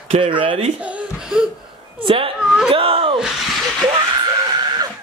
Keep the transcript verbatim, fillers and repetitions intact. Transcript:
Okay, ready? Set, go!